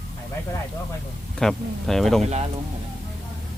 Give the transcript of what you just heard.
ถ่ายไว้ก็ได้ตัวค่อยลง ครับถ่ายไว้ลง เวลาลงหมดเลย